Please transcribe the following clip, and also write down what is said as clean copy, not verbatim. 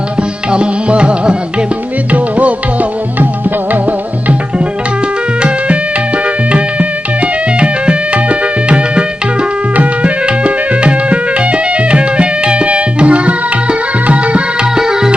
అమ్మా నెమ్మి దోపవమ్మా.